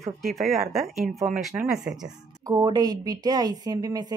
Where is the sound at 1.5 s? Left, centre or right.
Centre.